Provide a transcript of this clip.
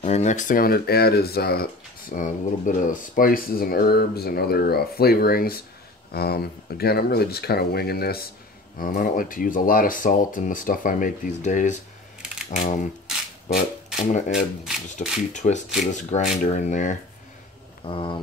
All right, next thing I'm going to add is a little bit of spices and herbs and other flavorings. Again, I'm really just kind of winging this. I don't like to use a lot of salt in the stuff I make these days. But I'm going to add just a few twists of this grinder in there.